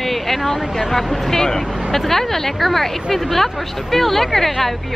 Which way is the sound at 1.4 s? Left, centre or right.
Centre.